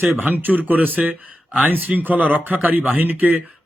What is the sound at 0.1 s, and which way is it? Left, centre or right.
Speech, right.